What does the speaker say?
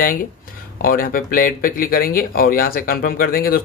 जाएंगे और यहाँ पे प्लेट पे क्लिक करेंगे और यहाँ से कंफर्म कर देंगे।